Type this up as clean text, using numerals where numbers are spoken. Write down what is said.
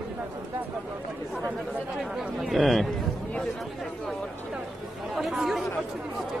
Nie. Już oczywiście.